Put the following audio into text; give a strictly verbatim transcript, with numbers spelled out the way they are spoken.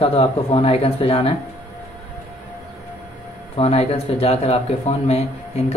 तो आपको phone icons पे जाना है। फ़ोन आइकन्स पे जाकर आपके फ़ोन में इनका।